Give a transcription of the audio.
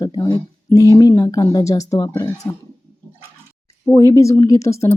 त्यामुळे नेहमी ना कांदा जास्त वापरायचा. पोहे भिजवून घेत असताना.